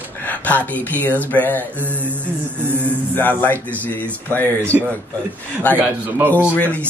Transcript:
Poppy pills, bruh. I like this shit. It's player as fuck, bro. Like, who really